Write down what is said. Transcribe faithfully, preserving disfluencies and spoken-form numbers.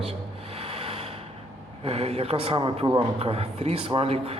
Е, Яка саме пілонка? Тріс, валік.